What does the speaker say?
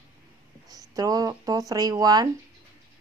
2 3 1.